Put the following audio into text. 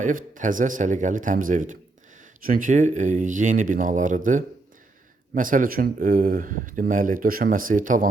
Ev təzə, səliqəli, təmiz evdir. Çünki yeni binalarıdır. Məsəl üçün, deməli, döşəməsi, tavanı.